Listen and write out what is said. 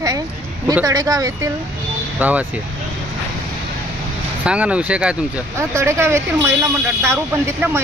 आहे. मी तळेगाव येथील रहिवासी आहे. सांगा ना, विषय काय तुमचा? तळेगाव येथील महिला मंडळ दारूबंदीतल्या.